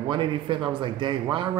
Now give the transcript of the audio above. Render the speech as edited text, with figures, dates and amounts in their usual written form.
185th, I was like, dang, why I